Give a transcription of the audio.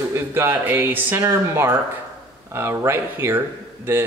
We've got a center mark right here.